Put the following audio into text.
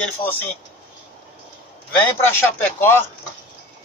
Ele falou assim: vem pra Chapecó.